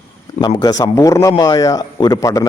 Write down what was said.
നമുക്ക് സമ്പൂർണമായ ഒരു പഠന.